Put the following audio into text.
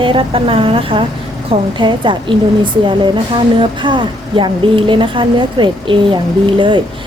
รัตนานะคะ ของแท้จากอินโดนีเซียเลยนะคะ เนื้อผ้าอย่างดีเลยนะคะ เนื้อเกรด A อย่างดีเลย